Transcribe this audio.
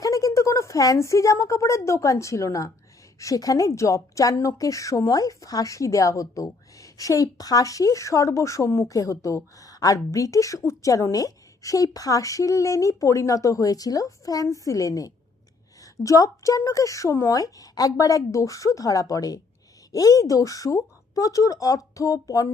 এখানে কিন্তু কোনো ফ্যান্সি জামা কাপড়ের দোকান ছিল না। সেখানে জব চার্নকের সময় ফাঁসি দেওয়া হতো। সেই ফাঁসি সর্বসম্মুখে হতো, আর ব্রিটিশ উচ্চারণে সেই ফাঁসির লেনই পরিণত হয়েছিল ফ্যান্সি লেনে। জব চার্নকের সময় একবার এক দস্যু ধরা পড়ে। এই দস্যু প্রচুর অর্থ পণ্য।